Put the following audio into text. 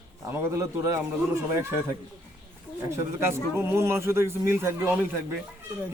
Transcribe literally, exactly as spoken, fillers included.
আমার কথা হলো তোরা আমরা যেন সবাই একসাথে থাকি, একসাথে কাজ করবো, মন মানুষের কিছু মিল থাকবে, অমিল থাকবে।